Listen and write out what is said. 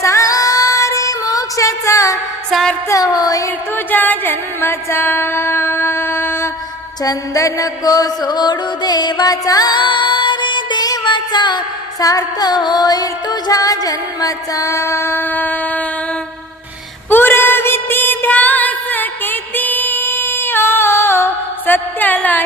रे मोक्षाचा, सार्थ होईल तुझ्या जन्माचा. छंद नको सोडू देवाचा रे देवाचा, सार्थ होईल तुझ्या जन्माचा. पुरविती ध्यास किती ओ सत्याला.